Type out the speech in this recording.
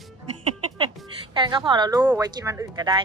แค่นั้นก็พอแล้วลูก ไว้กินวันอื่นก็ได้